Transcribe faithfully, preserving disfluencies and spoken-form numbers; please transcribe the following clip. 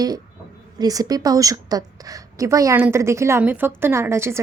Recipe पाहू शकतात किंवा यानंतर देखील आम्ही फक्त नारळाची.